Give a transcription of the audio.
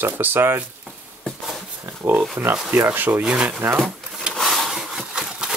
Stuff aside, we'll open up the actual unit now.